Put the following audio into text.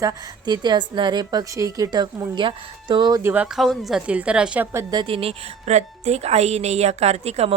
तिथे असणारे पक्षी, कीटक, मुंग्या तो दिवा खाऊन जातील. तर अशा पद्धतीने प्रत्येक आईने या कार्तिक.